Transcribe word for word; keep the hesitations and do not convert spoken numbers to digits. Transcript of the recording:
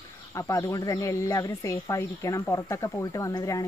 അപ്പോൾ അതുകൊണ്ട് തന്നെ എല്ലാവരും സേഫായിരിക്കണം. പുറത്തൊക്കെ പോയിട്ട് വന്നവരാണെങ്കിൽ.